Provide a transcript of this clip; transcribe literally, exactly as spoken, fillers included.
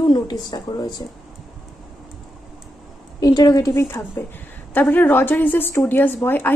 Notice দেখো রয়েছে, ইন্টারোগেটিভই থাকবে। তারপরে Roger is a studious boy. I.